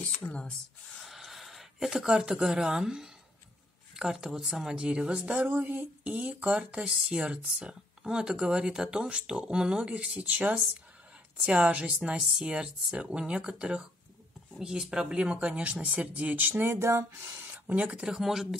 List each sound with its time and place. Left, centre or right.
0.3 s speech: centre
0.9 s speech: centre; by 5.9 s right
6.0 s speech: centre; by 16.7 s right
16.7 s speech: right
17.5 s a sound: right
18.0 s speech: centre